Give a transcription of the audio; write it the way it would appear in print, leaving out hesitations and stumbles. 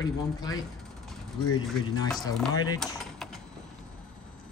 21 plate, really, really nice low mileage.